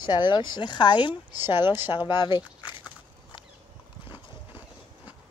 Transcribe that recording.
שלוש. לחיים. שלוש, ארבע ו...